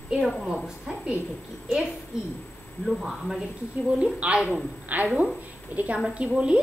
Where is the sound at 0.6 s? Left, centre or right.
Centre.